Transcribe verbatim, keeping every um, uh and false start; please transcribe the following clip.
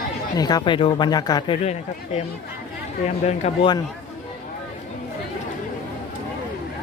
นี่ครับไปดูบรรยากาศเรื่อยๆนะครับเตรียม เตรียมเดินขบวน